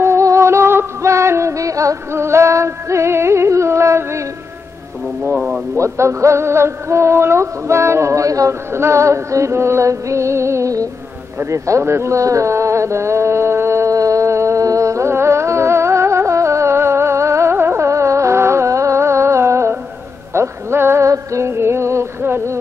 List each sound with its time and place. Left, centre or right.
0.0 s music: right
5.8 s music: right
11.3 s a sound: right
20.3 s music: right